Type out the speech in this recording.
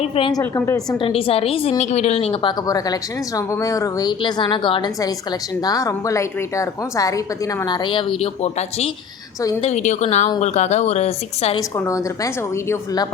Hi friends, welcome to SM Trendy Sarees. இன்றைக்கி வீடியோவில் நீங்கள் பார்க்க போகிற கலெக்ஷன்ஸ் ரொம்பவுமே ஒரு வெயிட்லெஸ்ஸான கார்டன் சாரீஸ் கலெக்ஷன் தான். ரொம்ப லைட் வெயிட்டாக இருக்கும். சாரீ பற்றி நம்ம நிறையா வீடியோ போட்டாச்சு. ஸோ இந்த வீடியோக்கு நான் உங்களுக்காக ஒரு 6 சாரீஸ் கொண்டு வந்திருப்பேன். ஸோ வீடியோ ஃபுல்லாக.